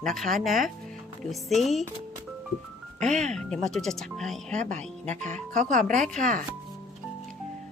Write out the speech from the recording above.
นะคะนะ ดูซิ เดี๋ยวหมอจูนจะจับให้ 5 ใบนะคะ ข้อความแรกค่ะ